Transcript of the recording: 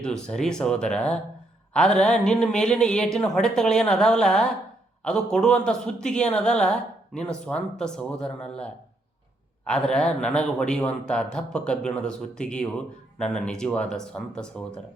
ಇದು ಸರಿ ಸಹೋದರ, ಆದ್ರೆ ನಿನ್ನ ಮೇಲಿನ ಏಟಿನ ಹೊಡೆತಗಳೇನು ಅದಾವಲ್ಲ, ಅದು ಕೊಡುವಂಥ ಸುತ್ತಿಗೆ ಏನದಲ್ಲ, ನಿನ್ನ ಸ್ವಂತ ಸಹೋದರನಲ್ಲ. ಆದ್ರೆ ನನಗೆ ಹೊಡೆಯುವಂಥ ದಪ್ಪ ಕಬ್ಬಿಣದ ಸುತ್ತಿಗೆಯು ನನ್ನ ನಿಜವಾದ ಸ್ವಂತ ಸಹೋದರ.